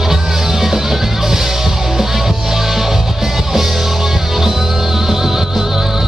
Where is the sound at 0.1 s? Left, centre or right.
Centre.